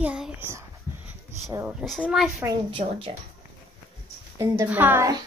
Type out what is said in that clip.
Guys, so this is my friend Georgia in the mirror. Hi.